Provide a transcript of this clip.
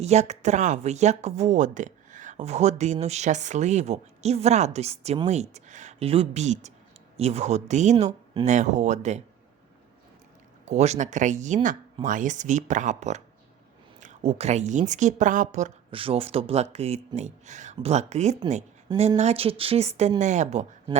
Як трави, як води, в годину щасливу і в радості мить любіть, і в годину негоди. Кожна країна має свій прапор. Український прапор жовто-блакитний. Блакитний, неначе чисте небо.